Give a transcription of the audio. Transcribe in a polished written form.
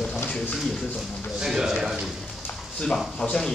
同学是不是也是总统那个是吧？好像也。